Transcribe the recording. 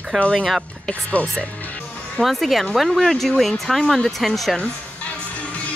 Curling up explosive. Once again, when we're doing time under tension,